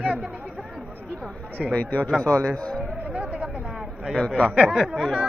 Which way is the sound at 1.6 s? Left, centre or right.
Centre.